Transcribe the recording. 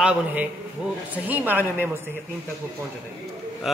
है वो सही मायने में मुस्तहिकीन तक वो पहुँच रहे हैं।